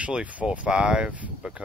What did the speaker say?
Actually full 5 because.